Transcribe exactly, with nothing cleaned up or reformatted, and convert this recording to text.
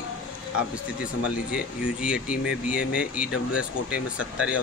आप स्थिति समझ लीजिए। U ji A T में, बी ए में, E W S कोटे में सत्तर या।